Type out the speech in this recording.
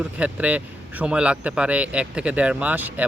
ক্ষেত্রে সময় লাগতে পারে 1 থেকে 1.5 মাস।